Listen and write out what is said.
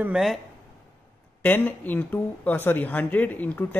मैं 100 into